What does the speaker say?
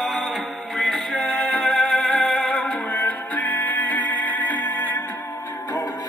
We share with deep emotion.